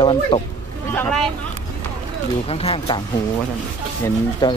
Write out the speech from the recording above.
ะวันตกนะครับ อยู่ข้างๆต่างหูว่าท่านเห็นเจ้า